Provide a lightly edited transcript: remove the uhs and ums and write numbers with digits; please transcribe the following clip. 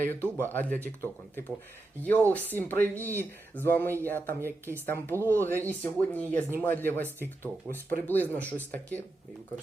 Ютуба, а для Тіктоку. Типу, йоу, всім привіт! З вами я там якийсь там блогер, і сьогодні я знімаю для вас Тікток. Ось приблизно щось таке. І